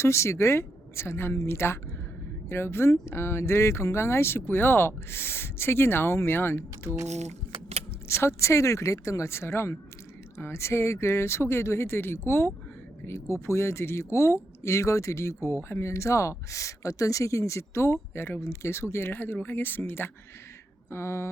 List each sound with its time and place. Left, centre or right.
0.0 s speech: left
8.0 s speech: left
20.9 s speech: left